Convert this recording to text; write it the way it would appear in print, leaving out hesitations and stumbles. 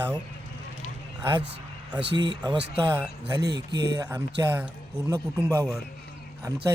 आज अशी अवस्था झाली की आमच्या पूर्ण कुटुंबावर आमचा.